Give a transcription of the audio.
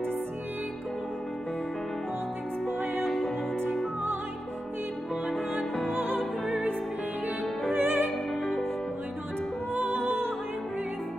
Single, all things by a law divine, in one another's being mingle. Why not I with